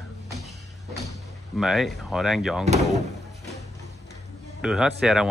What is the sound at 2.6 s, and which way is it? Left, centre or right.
Speech, centre.